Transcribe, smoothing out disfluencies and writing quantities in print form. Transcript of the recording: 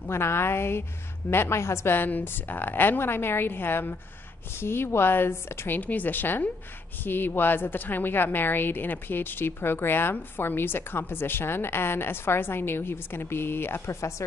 When I met my husband and when I married him, he was a trained musician. He was, at the time we got married, in a PhD program for music composition, and as far as I knew, he was going to be a professor.